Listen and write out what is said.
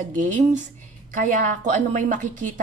Games. Kaya kung ano may makikita.